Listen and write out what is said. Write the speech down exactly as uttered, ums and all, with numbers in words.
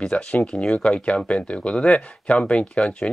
ビザ新規入会キャンペーンということで、キャンペーン期間中に。